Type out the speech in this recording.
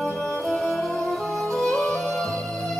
(no speech)